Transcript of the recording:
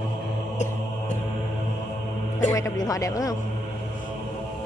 Tôi quay trong điện thoại đẹp đúng không?